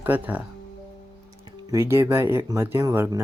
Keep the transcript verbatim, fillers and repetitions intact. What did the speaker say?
કથા. વિજયભાઈ એક મધ્યમ વર્ગના.